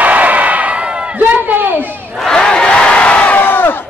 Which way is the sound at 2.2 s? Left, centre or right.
Centre.